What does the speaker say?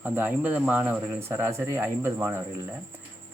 அந்த 50 மாணவர்கள் சராசரி 50 மாணவர்களில்.